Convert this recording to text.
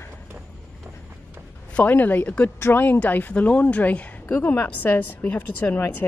Finally, a good drying day for the laundry. Google Maps says we have to turn right here.